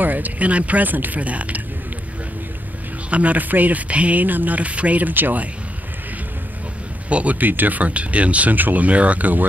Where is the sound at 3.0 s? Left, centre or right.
Right.